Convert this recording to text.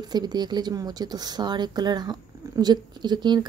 से भी देख लीजिए, मुझे तो सारे कलर, हाँ, यकीन।